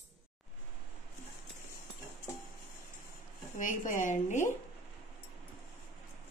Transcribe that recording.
వేగిపోయాయండి.